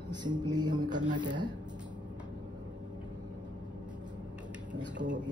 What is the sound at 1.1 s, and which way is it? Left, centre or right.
Speech, centre.